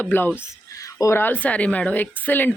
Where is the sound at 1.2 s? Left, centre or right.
Left.